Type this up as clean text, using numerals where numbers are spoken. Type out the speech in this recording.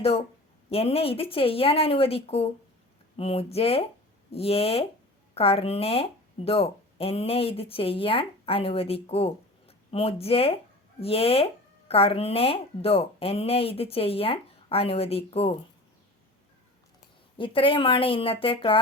ദോ. എന്നെ ഇത് ചെയ്യാൻ അനുവദിക്കൂ. മുജെ യേ കർനെ ദോ. എന്നെ ഇത് ചെയ്യാൻ അനുവദിക്കൂ. മുജെ യേ കർനെ ദോ. എന്നെ ഇത് ചെയ്യാൻ അനുവദിക്കൂ. ഇത്രയുമാണ് ഇന്നത്തെ ക്ലാസ്.